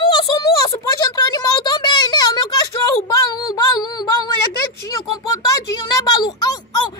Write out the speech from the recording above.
Moço, moço, pode entrar animal também, né? O meu cachorro, Balu, Balu, Balu, ele é quietinho, comportadinho, né, Balu? Au, au.